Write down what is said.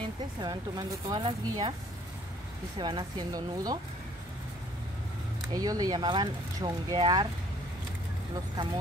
Se van tomando todas las guías y se van haciendo nudo. Ellos le llamaban chonguear los camotes.